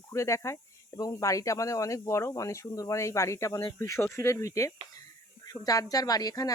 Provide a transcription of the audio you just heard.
ঘুরে দেখায়। এবং বাড়িটা আমাদের অনেক বড়, মানে সুন্দরবনে এই বাড়িটা মানে শ্বশুরের ভিটে, যার যার বাড়ি এখানে।